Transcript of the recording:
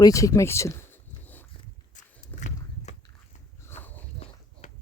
Burayı çekmek için.